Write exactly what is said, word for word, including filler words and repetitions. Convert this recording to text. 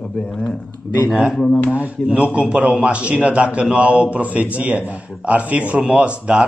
Bine, nu cumpără o mașină dacă nu au o profeție. Ar fi frumos, dar